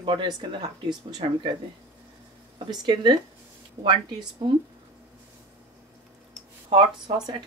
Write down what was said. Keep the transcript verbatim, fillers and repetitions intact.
Powder इसके अंदर half tea spoon शामिल कर दें। अब इसके अंदर one teaspoon hot sauce add।